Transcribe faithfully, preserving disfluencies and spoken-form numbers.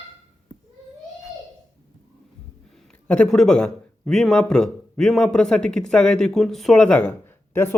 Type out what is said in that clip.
आता पुढे बघा, वी माप्र, वी माप्रसाठी किती जागा आहेत एकूण? सोळा जागा. त्या.